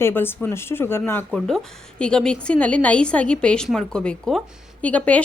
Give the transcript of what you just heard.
Table ಸ್ಪೂನಷ್ಟು ಶುಗರ್ನ ಹಾಕ್ಕೊಂಡು ಈಗ ಮಿಕ್ಸಿನಲ್ಲಿ ನೈಸಾಗಿ ಪೇಸ್ಟ್ ಮಾಡ್ಕೋಬೇಕು. ಈಗ ಪೇಸ್ಟ್.